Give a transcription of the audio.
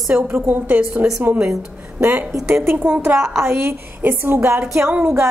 Ou para o contexto nesse momento, né? E tenta encontrar aí esse lugar que é um lugar.